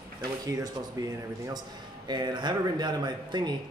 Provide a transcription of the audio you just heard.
And what key they're supposed to be in and everything else. And I have it written down in my thingy.